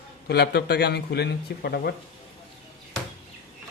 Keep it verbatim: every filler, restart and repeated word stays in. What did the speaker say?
তো ল্যাপটপটাকে আমি খুলে নিচ্ছি ফটাফট।